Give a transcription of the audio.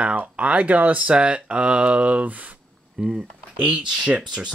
Now, I got a set of 8 ships or